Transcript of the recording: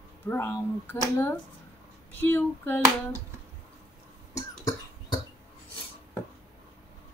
Brown color, blue color.